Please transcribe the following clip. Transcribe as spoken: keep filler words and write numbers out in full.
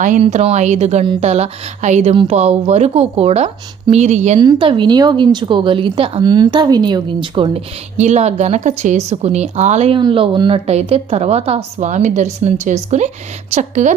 సాయంత్రం ఐదు గంటల ఐదు పావు వరకు కూడా మీరు ఎంత వినియోగించుకోగలిగితే అంత వినియోగించుకోండి. ఇలా గనక చేసుకుని ఆలయంలో ఉన్నట్టయితే తర్వాత ఆ స్వామి దర్శనం చేసుకుని చక్కగా.